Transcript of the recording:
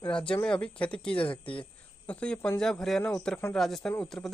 राज्यों में अभी खेती की जा सकती है। दोस्तों ये पंजाब, हरियाणा, उत्तराखंड, राजस्थान, उत्तर प्रदेश।